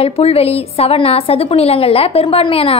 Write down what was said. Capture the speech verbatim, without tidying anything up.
புல்வெளி, சவன்னா, சதுப்பு நிலங்கள்ல பெரும்பான்மையான.